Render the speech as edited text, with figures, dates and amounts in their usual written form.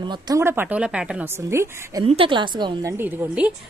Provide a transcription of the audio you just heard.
మొత్తం కూడా పటోలా ప్యాటర్న్ వస్తుంది. ఎంత క్లాస్గా ఉందండి. ఇదిగోండి.